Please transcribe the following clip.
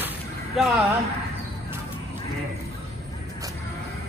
Cho hả?